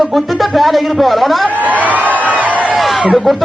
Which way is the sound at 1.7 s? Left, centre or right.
Right.